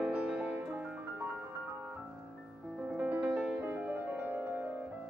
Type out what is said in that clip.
(no speech)